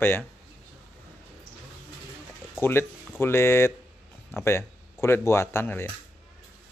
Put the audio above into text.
Ya? Kulit apa ya? Kulit buatan kali ya.